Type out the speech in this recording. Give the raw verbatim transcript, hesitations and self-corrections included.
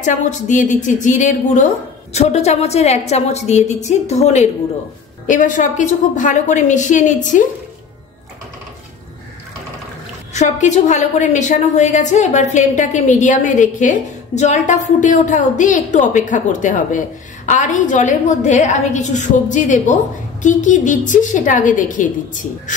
চামচ দিয়ে দিচ্ছি জিরের গুঁড়ো, ছোট চামচের এক চামচ দিয়ে দিচ্ছি ধনের গুঁড়ো। এবার সবকিছু খুব ভালো করে মিশিয়ে নিচ্ছি। সবকিছু ভালো করে মেশানো হয়ে গেছে। এবার ফ্লেমটাকে মিডিয়ামে রেখে জলটা ফুটে ওঠা অবধি একটু অপেক্ষা করতে হবে। আর এই জলের মধ্যে আমি কিছু সবজি দেব, কি কি দিচ্ছি সেটা আগে দেখিয়ে দিচ্ছি।